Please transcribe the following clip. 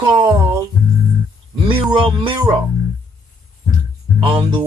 Called Mirror Mirror on the